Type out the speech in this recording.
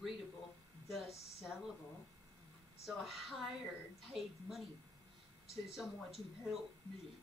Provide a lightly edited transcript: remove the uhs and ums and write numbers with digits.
Readable, thus sellable. So I hired, paid money to someone to help me.